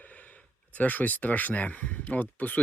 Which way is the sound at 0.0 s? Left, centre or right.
Left.